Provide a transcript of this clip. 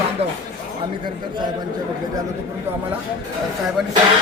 बांधव आम्ही खरं तर साहेबांच्या भेटीला आलो होतो, परंतु आम्हाला साहेबांनी.